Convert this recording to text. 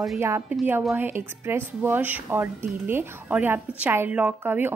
और यहाँ पे दिया हुआ है एक्सप्रेस वॉश और डीले, और यहाँ पे चाइल्ड लॉक का भी।